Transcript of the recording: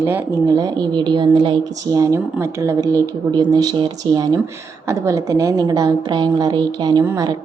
നിങ്ങൾ ഈ വീഡിയോ ഒന്ന് ലൈക്ക് ചെയ്യാനും മറ്റുള്ളവരിലേക്ക് കൂടി ഒന്ന് ഷെയർ ചെയ്യാനും അതുപോലെ തന്നെ നിങ്ങളുടെ അഭിപ്രായങ്ങൾ അറിയിക്കാനും.